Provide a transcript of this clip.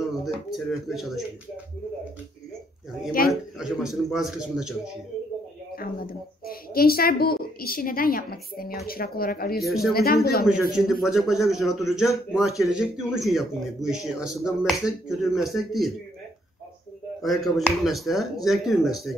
Alanında servetinde çalışmıyor. Yani imalat aşamasının bazı kısmında çalışıyor. Anladım. Gençler bu işi neden yapmak istemiyor? Çırak olarak arıyorsunuz. Neden Gençler bu işi yapmayacak. bulamıyorsunuz? Şimdi bacak bacak üstüne oturacak, maaş gelecek diye onun için yapmıyor bu işi. Aslında bu meslek kötü bir meslek değil. Ayakkabıcılık mesleği zevkli bir meslek.